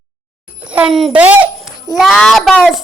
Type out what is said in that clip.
2. ലാ.